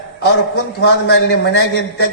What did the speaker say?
ಅವ್ರು ಕುಂತ ಹೋದ್ಮೇಲೆ ನಿಮ್ಮ ಮನ್ಯಾಗಿನ.